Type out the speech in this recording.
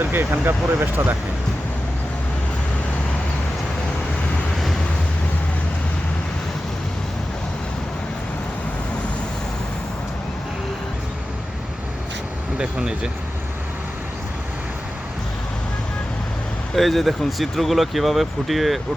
এখানকার পরিবেশটা দেখেন। দেখুন এই যে দেখুন চিত্রগুলো কিভাবে ফুটিয়ে।